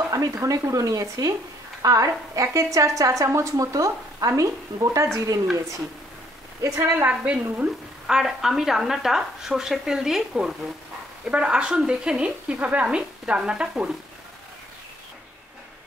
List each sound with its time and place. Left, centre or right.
0.1 s a woman's voice: right
6.8 s a woman's voice: right
7.1 s a woman's voice: right
8.1 s speech: centre